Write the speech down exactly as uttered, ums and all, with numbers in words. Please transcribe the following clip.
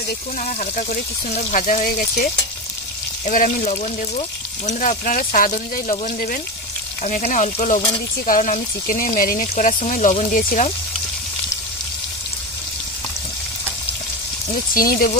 দেখুন আমার হালকা করে কি সুন্দর ভাজা হয়ে গেছে। এবার আমি লবণ দেব। বন্ধুরা, আপনারা স্বাদ অনুযায়ী লবণ দেবেন। আমি এখানে অল্প লবণ দিচ্ছি, কারণ আমি চিকেনে ম্যারিনেট করার সময় লবণ দিয়েছিলাম। চিনি দেব।